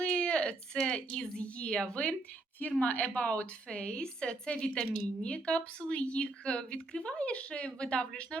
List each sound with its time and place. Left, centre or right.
0.0 s a sound: left
0.7 s a woman's voice: centre
2.8 s a woman's voice: left